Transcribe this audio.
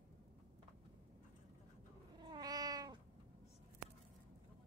(no speech)